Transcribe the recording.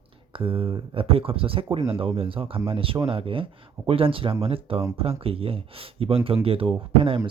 그 FA컵에서 3골이나 넣으면서 간만에 시원하게 골잔치를 한번 했던 프랑크이기에 이번 경기에도 호펜하임을